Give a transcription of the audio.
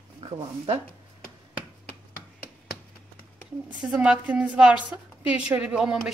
kıvamda. Şimdi sizin vaktiniz varsa bir şöyle bir 10-15